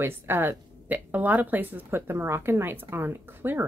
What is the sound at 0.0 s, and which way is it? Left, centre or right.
Speech, right.